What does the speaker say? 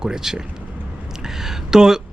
করেছে। তো।